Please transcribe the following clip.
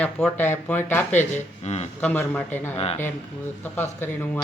Point આપે છે કમર માટેના, તેમ તપાસ કરીને હું.